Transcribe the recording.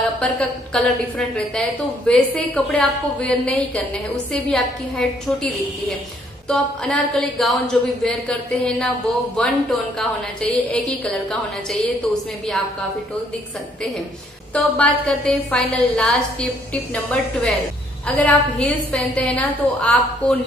अपर का colour different रहता है, तो वैसे कपड़े आपको वेयर नहीं करने हैं, उससे भी आपकी हाइट छोटी दिखती है। तो आप अनारकली गाउन जो भी वेयर करते हैं ना, वो वन टोन का होना चाहिए, एक ही कलर का होना चाहिए, तो उसमें भी आप काफी टोल दिख सकते हैं। तो अब बात करते हैं final last tip, tip number 12। अगर आप हील्स पहनते हैं ना तो आपको